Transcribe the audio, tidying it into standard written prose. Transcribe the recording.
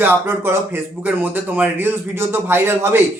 Upload করো ফেসবুকের মধ্যে, তোমার রিলস ভিডিও তো ভাইরাল হবেই।